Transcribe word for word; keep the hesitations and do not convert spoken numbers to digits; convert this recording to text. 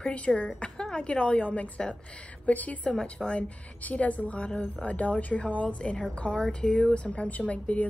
Pretty sure I get all y'all mixed up, but she's so much fun. She does a lot of uh, Dollar Tree hauls in her car too. Sometimes she'll make videos.